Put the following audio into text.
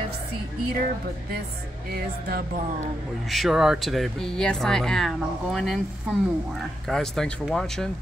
KFC eater, but this is the bomb. Well, you sure are today. Yes, I am. I'm going in for more. Guys, thanks for watching.